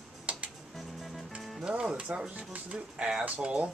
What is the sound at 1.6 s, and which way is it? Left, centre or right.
Speech, right.